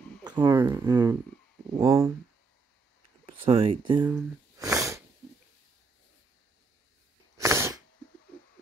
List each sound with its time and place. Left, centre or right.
0.2 s speech: centre
3.3 s speech: centre
4.1 s snort: centre
7.3 s sneeze: centre